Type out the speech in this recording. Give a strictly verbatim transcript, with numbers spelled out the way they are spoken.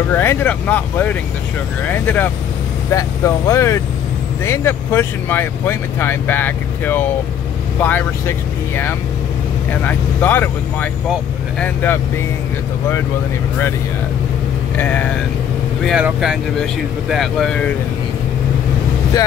I ended up not loading the sugar. I ended up that the load, they ended up pushing my appointment time back until five or six P M And I thought it was my fault, but it ended up being that the load wasn't even ready yet. And we had all kinds of issues with that load, and